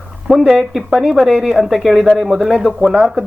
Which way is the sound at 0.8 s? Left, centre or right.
Centre.